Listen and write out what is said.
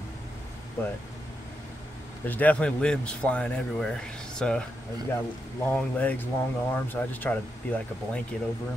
But there's definitely limbs flying everywhere. So you got long legs, long arms. I just try to be like a blanket over them.